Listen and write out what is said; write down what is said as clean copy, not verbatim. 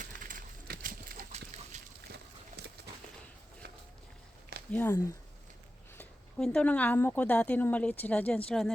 Yan. Kwento ng amo ko dati nung maliit sila dyan sila.